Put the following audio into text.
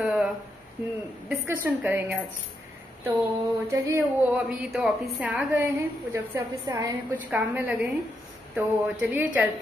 Discussion करेंगे आज। तो चलिए, वो अभी तो ऑफिस से आ गए हैं, वो जब से ऑफिस से आए हैं कुछ काम में लगे हैं, तो चलिए चलते।